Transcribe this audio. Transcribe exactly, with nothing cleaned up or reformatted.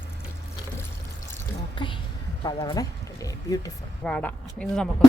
Okay, അപ്പോൾ അതവിടെ ready. Beautiful വാട. ഇത് നമുക്ക്.